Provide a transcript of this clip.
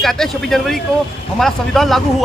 कहते हैं 26 जनवरी को हमारा संविधान लागू हुआ।